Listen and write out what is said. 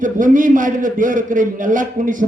ಭೂಮಿ ಮಾಡಿದ ದೇವರ ಕರೆ ನೆಲ ಕುಣಿಸಿ.